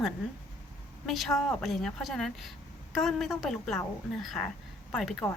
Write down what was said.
มือน ไม่ชอบอะไรเงี้ย เพราะฉะนั้น ก็ไม่ต้องไปรบเร้านะคะ ปล่อยไปก่อน